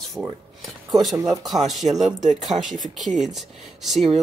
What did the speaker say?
For it. Of course, I love Kashi. I love the Kashi for Kids cereal.